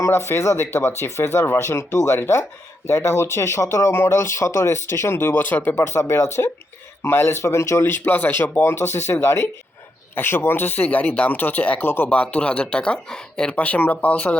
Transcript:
আমরা ফেজার দেখতে পাচ্ছি, ফেজার ভার্সন 2 গাড়িটা। গাড়িটা হচ্ছে 17 মডেল, 17 রেজিস্ট্রেশন, 2 বছর পেপার সাবমিট আছে। মাইলেজ পাবেন 40 প্লাস, 150 সিসির গাড়ি। 150 সিসির গাড়ি, দামটা হচ্ছে 1,72,000 টাকা। এর পাশে আমরা পালসার।